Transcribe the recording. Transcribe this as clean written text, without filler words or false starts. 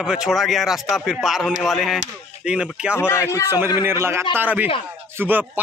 छोड़ा गया है रास्ता, फिर पार होने वाले हैं, लेकिन अब क्या हो रहा है कुछ समझ में नहीं आ रहा। लगातार अभी सुबह।